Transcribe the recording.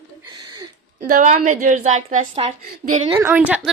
Devam ediyoruz arkadaşlar. Derinin oyuncakları.